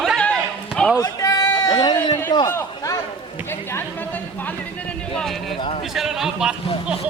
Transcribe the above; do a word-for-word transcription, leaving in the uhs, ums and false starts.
Out. ಹದಿನೈದು ಎಂಟು.